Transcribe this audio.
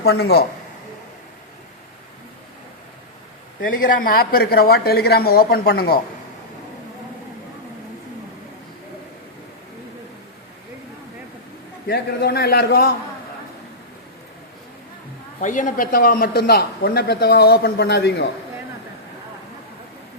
பண்ணுங்க. Telegram app இருக்கிறவா Telegram open பண்ணுங்க. கேட்கறதோன்னா எல்லாருக்கும் பையனை பெத்தவா மட்டும்தான், பொண்ணை பெத்தவா ஓபன் பண்ணாதீங்க.